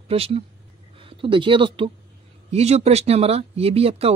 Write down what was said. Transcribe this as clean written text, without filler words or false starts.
प्रश्न। तो देखिए दोस्तों, ये जो प्रश्न है हमारा ये भी आपका।